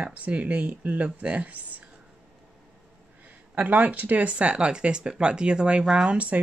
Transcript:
Absolutely love this. I'd like to do a set like this, but like the other way round. So